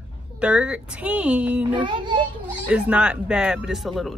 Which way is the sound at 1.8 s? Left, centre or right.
Centre.